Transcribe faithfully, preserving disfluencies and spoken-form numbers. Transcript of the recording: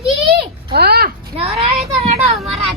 હા. નવરાવે તો હેડો અમારા.